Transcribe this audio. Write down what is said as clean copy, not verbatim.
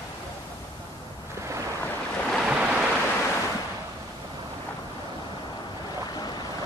(no speech)